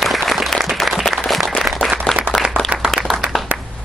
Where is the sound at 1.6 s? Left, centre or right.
Centre.